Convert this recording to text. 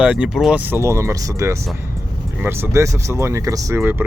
Дніпро з салону Мерседеса. І Мерседеси в салоні красивий.